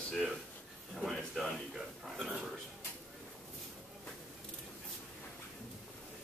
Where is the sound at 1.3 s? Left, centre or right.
Centre.